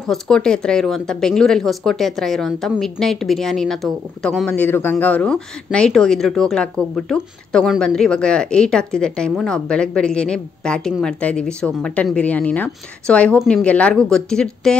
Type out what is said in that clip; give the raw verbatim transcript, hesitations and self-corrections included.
ಹೊಸಕೋಟೆ ಹತ್ರ ಇರುವಂಥ, ಬೆಂಗಳೂರಲ್ಲಿ ಹೊಸಕೋಟೆ ಹತ್ರ ಇರುವಂಥ ಮಿಡ್ ನೈಟ್ ಬಿರಿಯಾನಿನ ತೊಗೊಂಬಂದಿದ್ರು ಗಂಗಾ ಅವರು. ನೈಟ್ ಹೋಗಿದ್ರು, ಟೂ ಓ ಕ್ಲಾಕ್ ಹೋಗ್ಬಿಟ್ಟು ತೊಗೊಂಡು ಬಂದರು. ಇವಾಗ ಏಯ್ಟ್ ಆಗ್ತಿದೆ ಟೈಮು. ನಾವು ಬೆಳಗ್ಗೆ ಬೆಳಗ್ಗೆನೇ ಬ್ಯಾಟಿಂಗ್ ಮಾಡ್ತಾಯಿದ್ದೀವಿ so mutton ಬಿರಿಯಾನಿನ. So I hope ನಿಮ್ಗೆಲ್ಲರಿಗೂ ಗೊತ್ತಿರುತ್ತೆ.